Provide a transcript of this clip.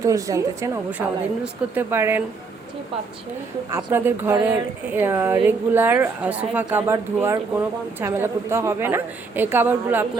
জানতে চান, অবশ্যই আমাদের ইনবক্স করতে পারেন। আপনাদের ঘরের regular sofa cover ধোয়ার কোনো ঝামেলা করতে হবে না। এই কাভারগুলো আপনার।